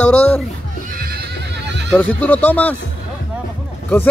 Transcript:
Brother. Pero si tú no tomas. No, nada más una. Con